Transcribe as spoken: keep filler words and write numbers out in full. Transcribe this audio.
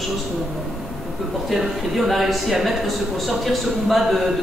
Chose qu'on peut porter à notre crédit. On a réussi à mettre ce, sortir ce combat de, de